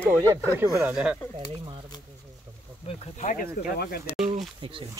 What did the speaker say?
हो जाए फिर क्यों बनाना है? पहले ही मार देते थे। था क्या इसको दवा करते हैं। एक सेकंड।